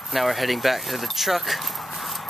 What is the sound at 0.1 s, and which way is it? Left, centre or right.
Speech, centre.